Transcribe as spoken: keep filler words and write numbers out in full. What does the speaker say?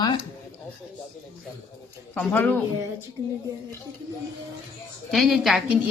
อย ของพ่อลูก Yeah, chicken again, chicken again. เจ๊ยายจ๋ากิน